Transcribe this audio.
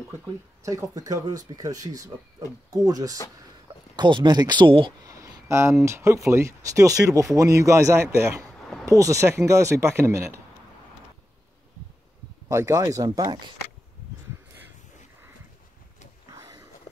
Quickly take off the covers because she's a gorgeous cosmetic saw and hopefully still suitable for one of you guys out there. Pause a second, guys, I'll be back in a minute. Hi guys, I'm back.